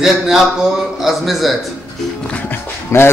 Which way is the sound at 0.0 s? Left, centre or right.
Centre.